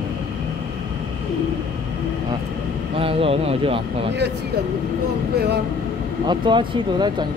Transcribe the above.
啊，我那个我回去吧，拜拜。你个技能对方。啊，抓7组在转。